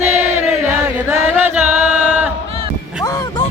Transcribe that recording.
내일을 향해 나가자.